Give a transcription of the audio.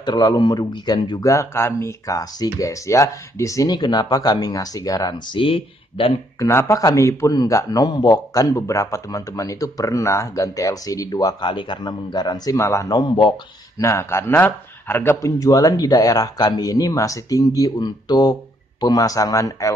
Terlalu merugikan juga kami kasih guys ya. Di sini kenapa kami ngasih garansi dan kenapa kami pun nggak nombok, kan beberapa teman-teman itu pernah ganti LCD 2 kali karena menggaransi malah nombok. Nah, karena harga penjualan di daerah kami ini masih tinggi untuk pemasangan.